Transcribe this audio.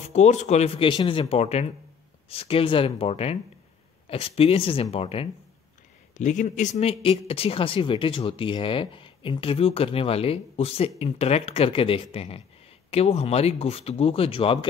Of course qualification is important, skills are important, experience is important, लेकिन इसमें एक अच्छी खासी वेटेज होती है। इंटरव्यू करने वाले उससे इंटरेक्ट करके देखते हैं कि वो हमारी गुफ्तगू का जवाब।